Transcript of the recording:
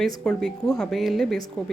ಬೇಯಿಸ್ಕೊಳ್ಬೇಕು, ಹಬೆಯಲ್ಲೇ ಬೇಯಿಸ್ಕೋಬೇಕು.